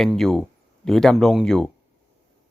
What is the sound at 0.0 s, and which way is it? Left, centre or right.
Speech, centre.